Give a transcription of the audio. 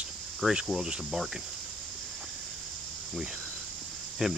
Gray squirrel just a barking. We him.